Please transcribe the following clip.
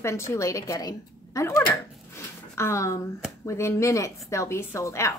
Been too late at getting an order. Within minutes, they'll be sold out.